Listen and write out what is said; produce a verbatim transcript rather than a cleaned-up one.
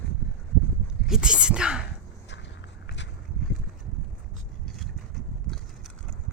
Іди сюди.